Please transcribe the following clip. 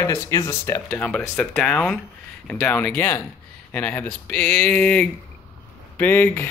This is a step down, but I step down and down again. And I have this big, big